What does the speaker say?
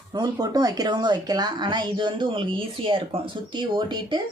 நூல் போட்டும் வைக்கிறவங்க வைக்கலாம். ஆனால் இது வந்து உங்களுக்கு ஈஸியாக இருக்கும். சுற்றி ஓட்டிட்டு.